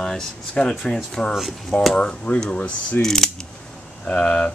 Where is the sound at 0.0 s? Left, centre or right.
Centre.